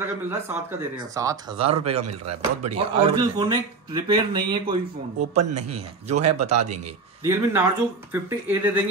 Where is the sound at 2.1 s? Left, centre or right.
Right.